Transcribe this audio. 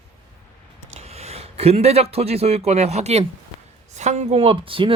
근대적 토지 소유권의 확인, 상공업 진흥.